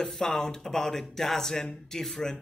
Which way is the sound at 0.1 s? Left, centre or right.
Centre.